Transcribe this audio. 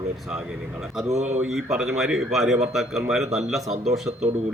ഒരു സാഹചര്യങ്ങൾ. അതോ ഈ പറഞ്ഞ മാതിരി ഭാര്യ ഭർത്താക്കന്മാർ നല്ല സന്തോഷത്തോടു കൂടി.